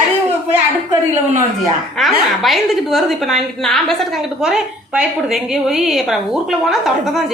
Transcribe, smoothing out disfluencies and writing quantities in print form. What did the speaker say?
போய் அடுப்பறியில ஒண்ணு வந்தியா? ஆமா, பயந்துகிட்டு வருது. இப்ப நான் இங்கிட்டு நான் பேசுறதுக்கு அங்கிட்டு போறேன், பயப்படுது. எங்கேயோ போய் அப்புறம் ஊருக்குள்ள போனா துரத்த தான்.